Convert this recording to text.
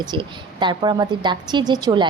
তারপর আমাদের ডাকছে যে চলে।